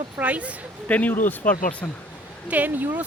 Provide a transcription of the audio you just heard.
Price? 10 euros per person. 10 euros.